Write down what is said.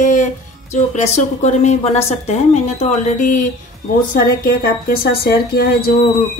जो pressure cooker में बना सकते हैं। मैंने तो ऑलरेडी बहुत सारे केक आपके साथ शेयर किया है जो।